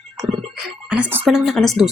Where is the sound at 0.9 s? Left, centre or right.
Centre.